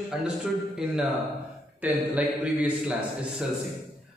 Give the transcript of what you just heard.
Understood in 10th, like previous class, SSLC.